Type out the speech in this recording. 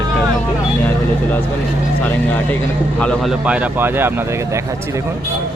মধ্যে নেওয়ার হলে চলে আসবেন সারেঙ্গাহাটে। এখানে খুব ভালো ভালো পায়রা পাওয়া যায়, আপনাদেরকে দেখাচ্ছি দেখুন।